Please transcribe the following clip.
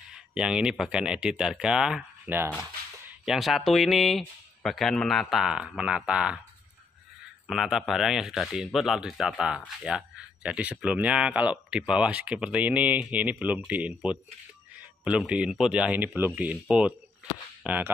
Yang ini bagian edit harga. Nah, yang satu ini bagian menata barang yang sudah diinput lalu ditata ya. Jadi sebelumnya kalau di bawah seperti ini belum diinput ya, ini belum diinput. Nah,